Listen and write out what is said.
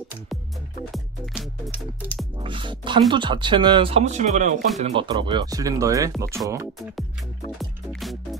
탄두 자체는 사무치면 그냥 호환되는 것 같더라고요. 실린더에 넣죠.